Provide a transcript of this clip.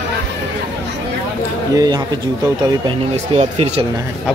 ये यहाँ पे जूता वूता भी पहनेंगे, इसके बाद फिर चलना है।